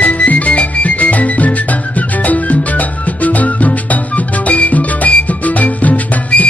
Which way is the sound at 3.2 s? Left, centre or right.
Left.